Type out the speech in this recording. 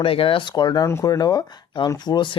আমরা এখানে scroll down করে নেবো। এখন পুরো।